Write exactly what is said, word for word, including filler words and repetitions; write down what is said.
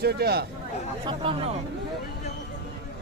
এটা। ছাপ্পান্ন।